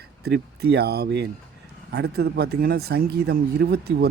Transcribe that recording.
திருப்தி ஆவேன். அடுத்தது பார்த்திங்கன்னா சங்கீதம் 21.